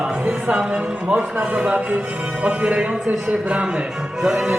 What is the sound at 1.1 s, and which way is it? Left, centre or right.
Speech, right.